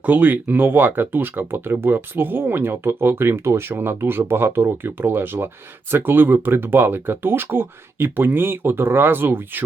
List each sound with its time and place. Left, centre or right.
0.0 s speech: right